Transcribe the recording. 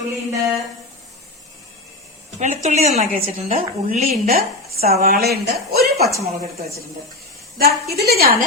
ഉള്ളിയുണ്ട്, വെളുത്തുള്ളി നന്നാക്കി വെച്ചിട്ടുണ്ട്, ഉള്ളിയുണ്ട്, സവാളയുണ്ട്, ഒരു പച്ചമുളക് എടുത്ത് വെച്ചിട്ടുണ്ട്. ഇതിൽ ഞാൻ